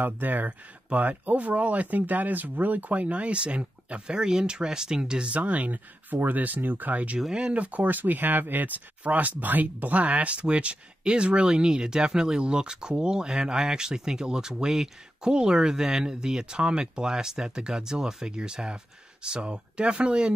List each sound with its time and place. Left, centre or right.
0.0 s speech: right
7.2 s speech: centre